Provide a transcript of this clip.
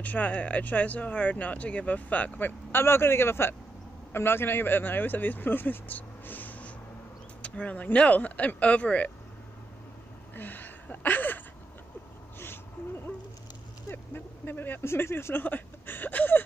I try so hard not to give a fuck. I'm like, I'm not gonna give a fuck. I'm not gonna give it. And I always have these moments where I'm like, no, I'm over it. Maybe I'm not.